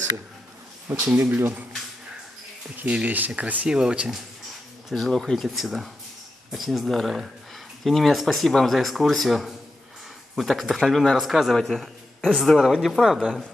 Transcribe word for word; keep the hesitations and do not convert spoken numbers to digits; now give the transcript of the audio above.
Очень люблю такие вещи. Красиво очень. Тяжело уходить отсюда. Очень здорово. Тем не менее, спасибо вам за экскурсию. Вы так вдохновленно рассказываете. Здорово, не правда?